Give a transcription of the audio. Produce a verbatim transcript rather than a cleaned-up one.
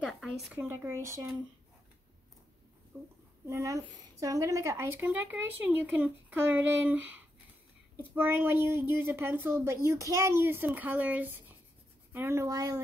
The ice cream decoration. And then I'm so I'm gonna make an ice cream decoration. You can color it in. It's boring when you use a pencil, but you can use some colors. I don't know why I like.